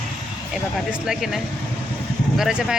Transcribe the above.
हे बघा, दिसला की नाही घराच्या बाहेर.